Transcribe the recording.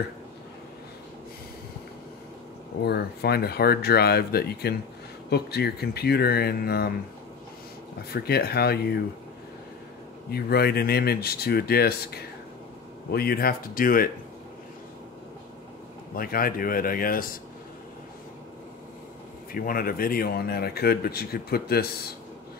Or find a hard drive that you can hook to your computer, and I forget how you write an image to a disc. Well, you'd have to do it like I do it, I guess. If you wanted a video on that, I could, but you could put this